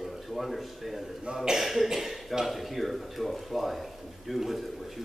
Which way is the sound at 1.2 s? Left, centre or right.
Centre.